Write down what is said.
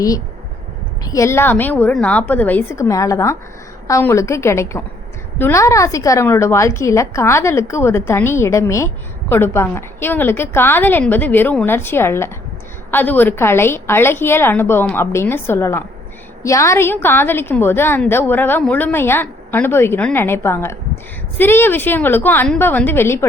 எல்லாமே ஒரு 40 வயசுக்கு மேலே தான் அவங்களுக்கு கிடைக்கும். துலா ராசிக்காரங்களோட வாழ்க்கையில் காதலுக்கு ஒரு தனி இடமே கொடுப்பாங்க. இவங்களுக்கு காதல் என்பது வெறும் உணர்ச்சி அல்ல, அது ஒரு கலை, அழகியல் அனுபவம் அப்படின்னு சொல்லலாம். யாரையும் காதலிக்கும் போது அந்த உறவை முழுமையாக அனுபவிக்கணும்னு நினைப்பாங்க. சிறிய விஷயங்களுக்கும் அன்பை வந்து வெளிப்படு.